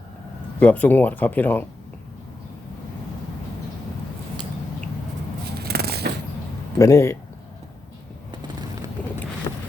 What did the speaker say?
เกือบสุงวดครับพี่น้อง แบบนี้